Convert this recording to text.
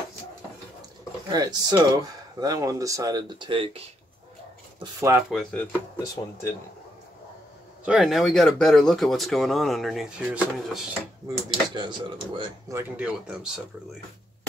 Alright, so that one decided to take the flap with it. This one didn't. So alright, now we got a better look at what's going on underneath here, so let me just move these guys out of the way. I can deal with them separately.